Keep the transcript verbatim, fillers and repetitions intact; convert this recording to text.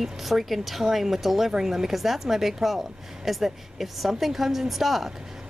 Freaking time with delivering them, because that's my big problem, is that if something comes in stock,